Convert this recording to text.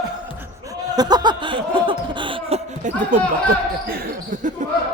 핸드폰 바꿨대.